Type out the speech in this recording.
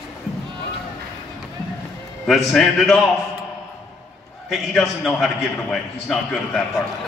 Let's hand it off. Hey, he doesn't know how to give it away. He's not good at that part.